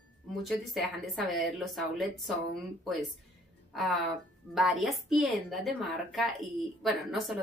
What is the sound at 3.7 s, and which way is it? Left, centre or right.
Speech, centre.